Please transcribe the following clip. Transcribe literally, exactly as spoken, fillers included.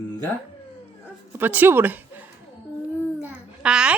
응가? 아빠 치워보래. 응가. 아.